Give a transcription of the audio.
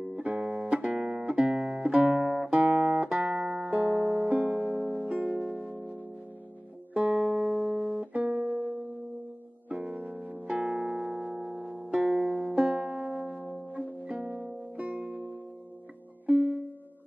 (no speech)